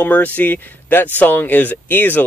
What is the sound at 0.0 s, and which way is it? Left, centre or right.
Speech, left.